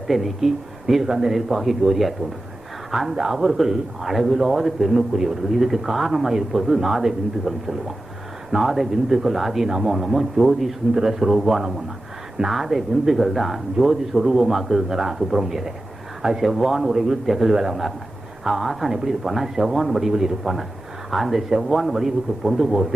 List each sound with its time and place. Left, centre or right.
0.1 s a man's voice: centre
9.6 s speech: centre
9.9 s a man's voice: centre
16.5 s a man's voice: centre